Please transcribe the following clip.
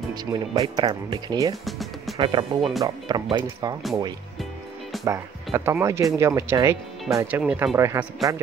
ជាមួយនឹង3 5ដូចគ្នាហើយ9ដក8នៅសល់1បាទបន្ទាប់មកយើងយកមកចែកបាទអញ្ចឹងមានថា155។